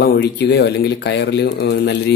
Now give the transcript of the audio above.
ഒഴിക്കുകയോ അല്ലെങ്കിൽ കയറിൽ നല്ല